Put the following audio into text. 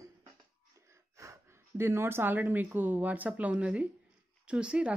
దీని notes already మీకు వాట్సాప్లో ఉన్నది, చూసి.